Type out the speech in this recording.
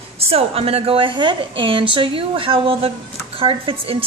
So I'm going to go ahead and show you how well the card fits into